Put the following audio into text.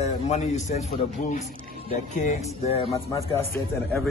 Money you sent for the books, the cakes, the mathematical set, and everything.